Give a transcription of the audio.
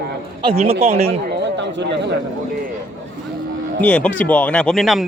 เอาหินมากองหนึ่ง หม่องมันต่ำสุดแล้วทั้งนั้น เนี่ยผมสิบอกนะ ผมแนะนำ